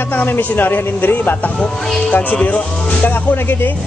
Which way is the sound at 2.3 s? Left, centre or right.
Left.